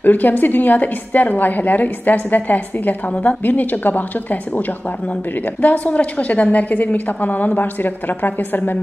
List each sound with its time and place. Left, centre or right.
0.0 s a woman's voice: left